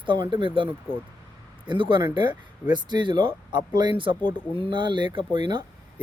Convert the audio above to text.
ఇస్తామంటే మీరు దాన్ని ఒప్పుకోవద్దు. ఎందుకు అనంటే వెస్టీజ్లో అప్లైన్ సపోర్ట్ ఉన్నా లేకపోయినా.